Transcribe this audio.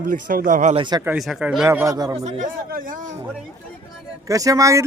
Public सौदा व्हायला सकाळी सकाळी लोह्या बाजारामध्ये. कसे मागितले?